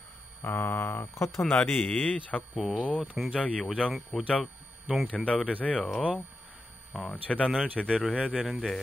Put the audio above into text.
커터날이 자꾸 동작이 오작동 된다 그래서요. 재단을 제대로 해야 되는데.